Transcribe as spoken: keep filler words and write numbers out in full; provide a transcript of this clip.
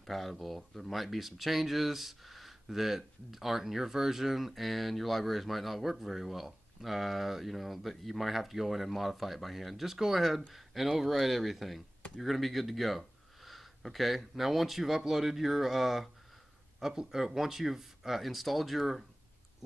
Compatible. There might be some changes that aren't in your version, and your libraries might not work very well. Uh, you know, that you might have to go in and modify it by hand. Just go ahead and overwrite everything. You're gonna be good to go. Okay, now once you've uploaded your, uh, up, uh, once you've uh, installed your